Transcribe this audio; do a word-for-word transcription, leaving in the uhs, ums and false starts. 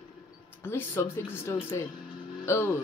At least some things are still the same. Oh.